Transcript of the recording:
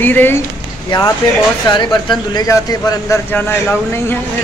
रही। यहाँ पे बहुत सारे बर्तन धुले जाते हैं पर अंदर जाना अलाउ नहीं है।